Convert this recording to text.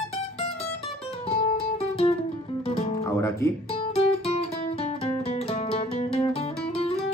Ahora aquí.